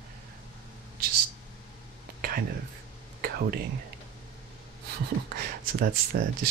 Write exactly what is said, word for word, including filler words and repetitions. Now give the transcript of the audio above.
Just kind of coating. So that's the